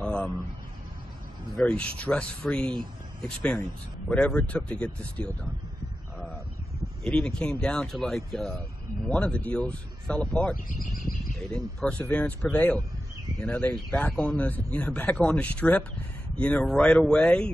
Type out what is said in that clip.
Very stress-free experience. Whatever it took to get this deal done. It even came down to like one of the deals fell apart. They didn't. Perseverance prevailed. You know, they was back on the, back on the strip, you know, right away.